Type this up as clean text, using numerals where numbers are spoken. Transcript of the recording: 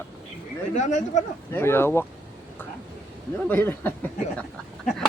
Bayawak. Hindi na ba yun?